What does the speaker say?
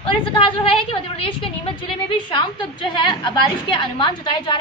और ऐसा कहा जा रहा है कि मध्य प्रदेश के नीमच जिले में भी शाम तक जो है बारिश के अनुमान जताए जा रहे।